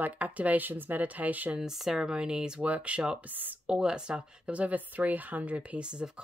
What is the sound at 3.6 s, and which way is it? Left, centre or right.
Speech, centre.